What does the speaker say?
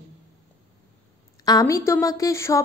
আমি তোমাকে সব।